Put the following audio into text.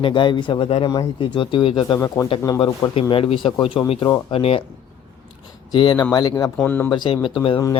અને ગાય વિશે વધારે માહિતી જોતી હોય તો તમે કોન્ટેક્ટ નંબર ઉપરથી મેળવી શકો છો મિત્રો. અને જે એના માલિકના ફોન નંબર છે એ મેં તમને.